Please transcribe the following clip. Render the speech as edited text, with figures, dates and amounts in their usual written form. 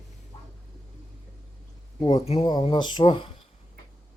От, ну а у нас що?